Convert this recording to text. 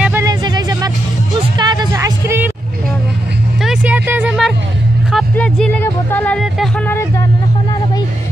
এইফালে আছে গাইছ আমাৰ ফুচকা, তাৰপিছত আইচক্ৰীম। তো গাইছ, ইয়াতে আছে আমাৰ কাপ প্লেট, যি লাগে বটল আৰু ইয়াতে সোণাৰে দান, সোণাৰ।